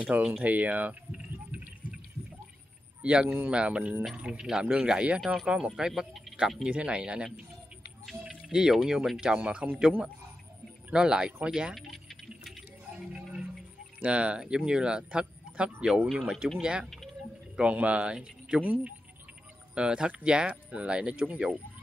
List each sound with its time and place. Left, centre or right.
0.2 s speech: centre
0.5 s speech: right
1.1 s a sound: centre
3.0 s speech: centre
10.9 s speech: centre
11.7 s a sound: centre
12.9 s music: centre
14.0 s speech: centre
18.6 s speech: right
19.7 s speech: centre